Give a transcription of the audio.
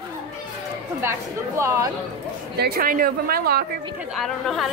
Come back to the vlog. They're trying to open my locker because I don't know how to.